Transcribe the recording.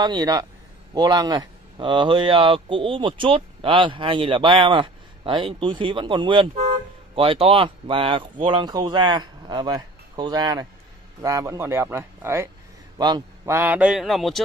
Bác nhìn ạ, vô lăng này, hơi cũ một chút, 2003 mà. Đấy, túi khí vẫn còn nguyên, còi to và vô lăng khâu da, khâu da này, da vẫn còn đẹp này. Đấy. Vâng, và đây cũng là một chiếc.